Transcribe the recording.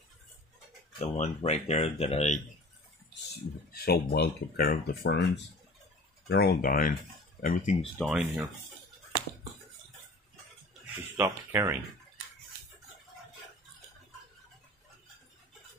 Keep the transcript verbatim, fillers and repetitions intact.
The ones right there that I so well took care of, the ferns, they're all dying. Everything's dying here. She stopped caring.